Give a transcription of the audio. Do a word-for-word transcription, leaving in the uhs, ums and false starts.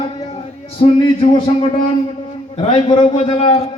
সুন্নি যুব সংগঠন রায়পুরা উপজেলার।